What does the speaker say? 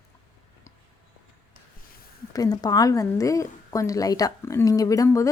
இப்போ இந்த பால் வந்து கொஞ்சம் லைட்டாக நீங்கள் விடும்போது.